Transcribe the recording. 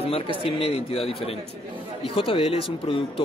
Marcas tienen una identidad diferente. Y JBL es un producto.